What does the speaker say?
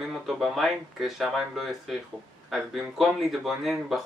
אותו במים כדי שהמים לא יסריחו. אז במקום להתבונן.